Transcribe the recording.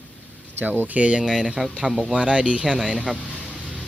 จะโอเคยังไงนะครับทำออกมาได้ดีแค่ไหนนะครับ